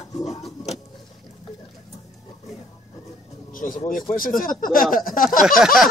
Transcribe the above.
Що, забув, як пишеться? Да.